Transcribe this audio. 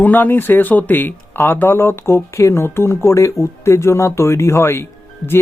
শুনানি শেষ হতেই আদালত কক্ষে নতুন করে উত্তেজনা তৈরি হয়। যে।